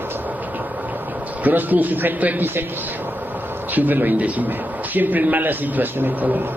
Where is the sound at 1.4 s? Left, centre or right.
Right.